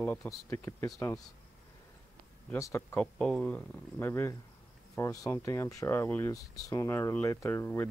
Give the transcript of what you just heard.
A lot of sticky pistons. Just a couple, maybe, for something. I'm sure I will use it sooner or later with.